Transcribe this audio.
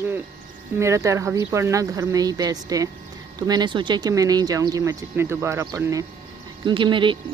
मेरा तरावीह पढ़ना घर में ही बेस्ट है। तो मैंने सोचा कि मैं नहीं जाऊंगी मस्जिद में दोबारा पढ़ने, क्योंकि मेरी।